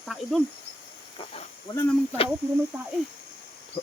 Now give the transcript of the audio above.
Tae doon. Wala namang tao pero may tae.